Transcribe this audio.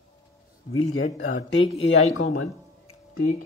We'll get take ai common, take.